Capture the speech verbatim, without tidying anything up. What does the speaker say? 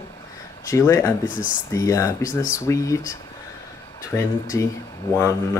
Chile, and this is the uh, business suite twenty-one.